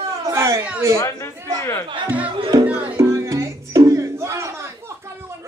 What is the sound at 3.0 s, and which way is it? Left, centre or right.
Music, right.